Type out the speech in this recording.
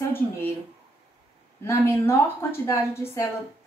Seu dinheiro na menor quantidade de célula.